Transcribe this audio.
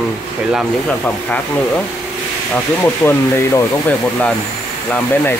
phải làm những sản phẩm khác nữa. Cứ một tuần thì đổi công việc một lần, làm bên này.